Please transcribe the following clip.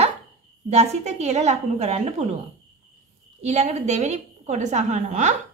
දසිත කියලා ලකුණු කරන්න පුළුවන්. ඊළඟට දෙවෙනි කොටස අහනවා.